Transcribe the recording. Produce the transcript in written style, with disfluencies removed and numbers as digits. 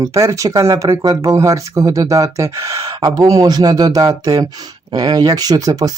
Перчика, наприклад, болгарського додати, або можна додати, якщо це